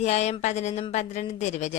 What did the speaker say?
അധ്യായം 11-ഉം 12-ഉം തിരുവചനം.